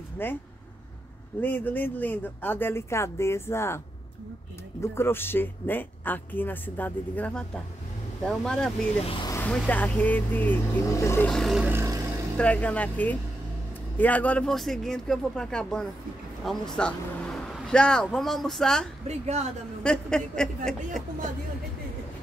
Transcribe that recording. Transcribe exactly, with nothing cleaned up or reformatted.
Né? Lindo, lindo, lindo. A delicadeza do crochê, né? Aqui na cidade de Gravatá. Então, maravilha. Muita rede e muita textura entregando aqui. E agora eu vou seguindo, que eu vou pra cabana almoçar. Tchau, vamos almoçar? Obrigada, meu amor. Outro dia, quando estiver bem arrumadinho, a gente...